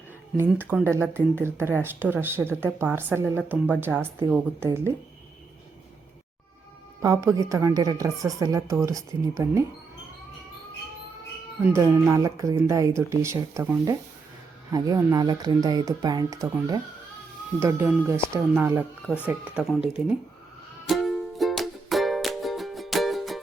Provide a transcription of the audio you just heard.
ನಿಂತ್ಕೊಂಡೆಲ್ಲ ತಿಂತಿರ್ತಾರೆ, ಅಷ್ಟು ರಶ್ ಇರುತ್ತೆ. ಪಾರ್ಸಲೆಲ್ಲ ತುಂಬ ಜಾಸ್ತಿ ಹೋಗುತ್ತೆ ಇಲ್ಲಿ. ಪಾಪುಗೆ ತಗೊಂಡಿರೋ ಡ್ರೆಸ್ಸಸ್ ಎಲ್ಲ ತೋರಿಸ್ತೀನಿ ಬನ್ನಿ. ಒಂದು 4ರಿಂದ 5 ಟೀ ಶರ್ಟ್ ತೊಗೊಂಡೆ, ಹಾಗೆ ಒಂದು 4ರಿಂದ 5 ಪ್ಯಾಂಟ್ ತೊಗೊಂಡೆ. ದೊಡ್ಡವನಿಗಷ್ಟೇ ಒಂದು 4 ಸೆಟ್ ತೊಗೊಂಡಿದ್ದೀನಿ.